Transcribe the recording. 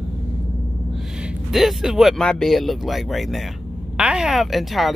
This is what my bed looks like right now. I have entirely